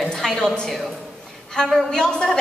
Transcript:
Entitled to. However, we also have